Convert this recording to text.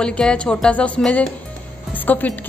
किया है छोटा सा, उसमें इसको फिट।